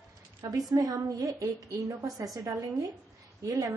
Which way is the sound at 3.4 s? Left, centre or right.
Right.